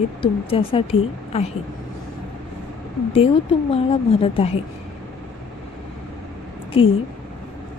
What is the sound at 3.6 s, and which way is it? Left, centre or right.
Speech, centre.